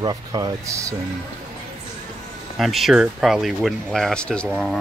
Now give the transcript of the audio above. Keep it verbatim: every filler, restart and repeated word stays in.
Rough cuts, and I'm sure it probably wouldn't last as long.